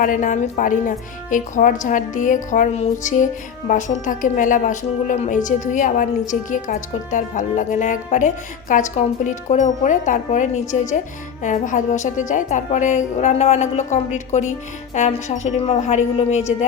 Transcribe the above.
পারে না, আমি পারি না। এই ঘর ঝাড় দিয়ে ঘর মুছে, বাসন থাকে মেলা, বাসনগুলো মেজে ধুয়ে আবার নিচে গিয়ে কাজ করতে আর ভালো লাগে না। একবারে কাজ কমপ্লিট করে ওপরে, তারপরে নিচে যে ভাত বসাতে যাই, তারপরে রান্নাবান্নাগুলো কমপ্লিট করি। শাশুড়ি মা হাঁড়িগুলো মেজে দেয়।